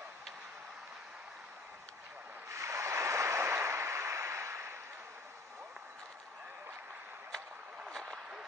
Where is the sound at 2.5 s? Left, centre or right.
Right.